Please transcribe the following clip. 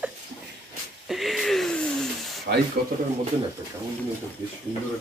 থাই কথাটার মধ্যে না একটা কেমন যেন একটা বেশ সুন্দর।